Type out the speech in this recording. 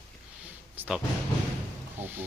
Stop.